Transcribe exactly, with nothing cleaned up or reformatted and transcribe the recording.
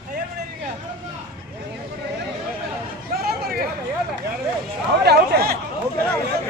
Out out.